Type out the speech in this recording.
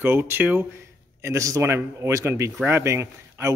go-to, and this is the one I'm always going to be grabbing. I